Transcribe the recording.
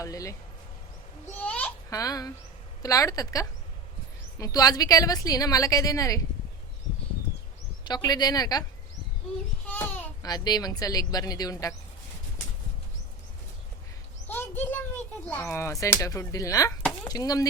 लावलेले. हा, तुला आवडतात का? मग तू आज विकायला बसली ना, मला काय देणार आहे? चॉकलेट देणार का? हा, दे मग, चल एक बरणी देऊन टाक. सेंटर फ्रूट दिल ना, चिंगम.